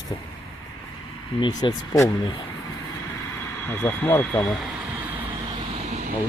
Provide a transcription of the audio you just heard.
Місяць повний. За хмарками.